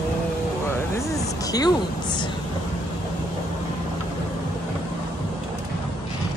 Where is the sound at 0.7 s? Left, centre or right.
Centre.